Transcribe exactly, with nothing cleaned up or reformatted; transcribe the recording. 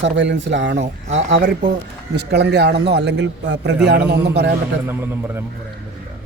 സർവൈലൻസിലാണോ? അ- അവരിപ്പോൾ നിഷ്കളങ്കയാണെന്നോ അല്ലെങ്കിൽ പ- പ്രതിയാണെന്നോ ഒന്നും പറയാൻ പറ്റില്ല. അങ്ങനെ നമ്മളൊന്നും പറഞ്ഞാൽ പറയാൻ പറ്റില്ല.